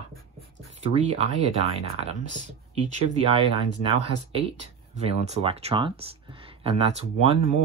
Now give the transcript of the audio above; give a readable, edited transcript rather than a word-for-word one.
Three iodine atoms. Each of the iodines now has 8 valence electrons, and that's one more.